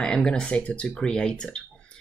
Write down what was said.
I am going to set it to created.